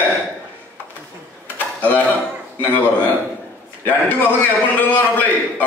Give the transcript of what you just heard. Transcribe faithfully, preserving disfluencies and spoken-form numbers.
അതാണ് ഞങ്ങൾ പറഞ്ഞത്. രണ്ടു മാസം ഗ്യാപ്പുണ്ടെന്ന് പറഞ്ഞപ്പോഴേ.